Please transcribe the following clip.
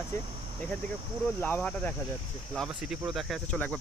আছে, এখান থেকে পুরো লাভাটা দেখা যাচ্ছে, লাভা সিটি পুরো দেখা যাচ্ছে। চলো একবার।